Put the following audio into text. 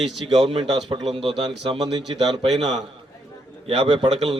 Government hospital ఉందో దానికి సంబంధించి దానిపైన 50 పడకలు.